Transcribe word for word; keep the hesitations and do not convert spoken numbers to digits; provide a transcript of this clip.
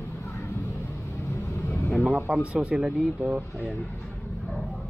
May mga pumps sila dito. Ayan.